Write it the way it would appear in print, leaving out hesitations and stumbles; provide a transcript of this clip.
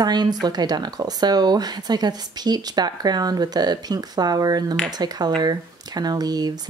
Designs look identical. So it's like this peach background with the pink flower and the multicolor kind of leaves.